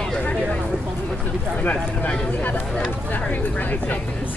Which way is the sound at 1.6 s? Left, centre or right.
Left.